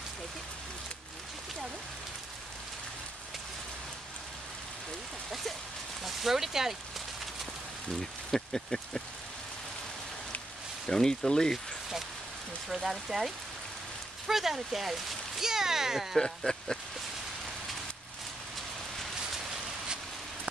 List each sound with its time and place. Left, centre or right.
6.0 s speech: centre
8.3 s speech: centre
10.9 s speech: centre
12.6 s speech: centre
16.2 s speech: centre